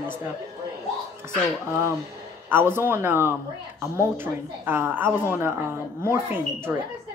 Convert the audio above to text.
And stuff. So I was on a Motrin. I was on a morphine drip.